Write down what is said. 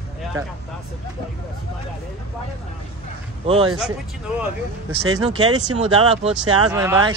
É a cachaça aqui da Iguaçu Magalhães, não para não. Ô, só continua, viu? Vocês não querem se mudar lá pro outro Ceasa lá embaixo?